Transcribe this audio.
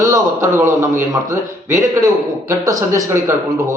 ಎಲ್ಲ ಒತ್ತಡಗಳು ನಮ್ಗೆ ಏನು ಮಾಡ್ತದೆ, ಬೇರೆ ಕಡೆ ಕೆಟ್ಟ ಸಂದೇಶಗಳಿಗೆ ಕರ್ಕೊಂಡು.